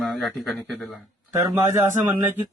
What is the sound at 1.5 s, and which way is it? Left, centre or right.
Speech, right.